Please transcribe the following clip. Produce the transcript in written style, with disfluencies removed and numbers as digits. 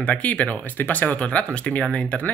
Aquí, pero estoy paseando todo el rato, no estoy mirando en internet.